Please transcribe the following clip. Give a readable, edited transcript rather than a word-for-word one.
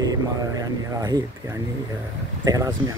يعني رهيب، يعني طراز.